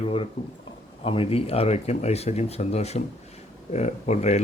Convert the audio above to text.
எல்லோருக்கும் அமைதி, ஆரோக்கியம், ஐஸ்வர்யம், சந்தோஷம் போன்ற.